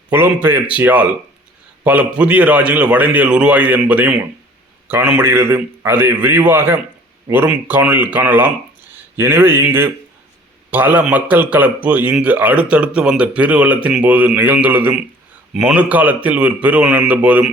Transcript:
புலம்பெயர்ச்சியால் பல புதிய ராஜ்யங்கள் வட இந்தியாவில் உருவாகியது என்பதையும் காண முடிகிறது. அதை விரிவாக ஒரு காணொலியில் காணலாம். எனவே இங்கு பல மக்கள் கலப்பு இங்கு அடுத்தடுத்து வந்த பெருவெள்ளத்தின் போது நிகழ்ந்துள்ளது. மனு காலத்தில் ஒரு பெருவெள்ளம் நடந்த போதும்.